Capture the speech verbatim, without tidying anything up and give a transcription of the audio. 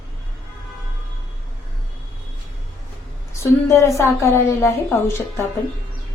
सुंदर असा आकार आलेला आहे, पाहू शकता आपण.